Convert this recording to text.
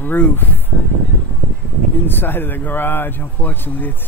Roof inside of the garage. Unfortunately, it's